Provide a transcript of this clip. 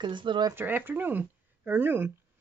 Because it's a little after afternoon, or noon.